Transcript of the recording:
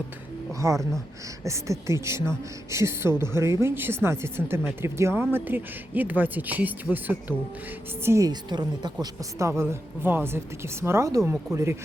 Гарно, естетично. 600 гривень, 16 см в діаметрі і 26 висоту. З цієї сторони також поставили вази в такі в смарагдовому кольорі.